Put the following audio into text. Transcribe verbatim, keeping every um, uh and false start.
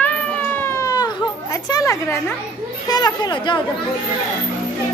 अच्छा लग रहा है ना? खेलो खेलो, जाओ जाओ।